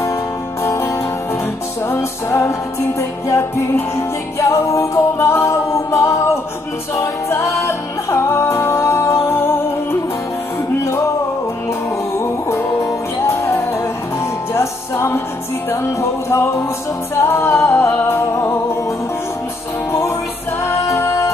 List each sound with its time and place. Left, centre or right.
0.7 s music: left
12.2 s music: left
19.9 s music: left